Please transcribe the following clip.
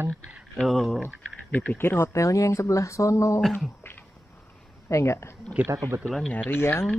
Tuh, dipikir hotelnya yang sebelah sono. Enggak. Kita kebetulan nyari yang